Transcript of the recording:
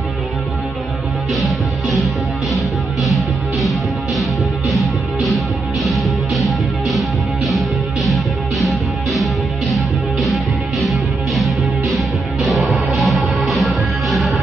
(no speech)